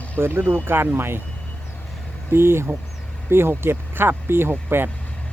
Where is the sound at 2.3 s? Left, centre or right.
Right.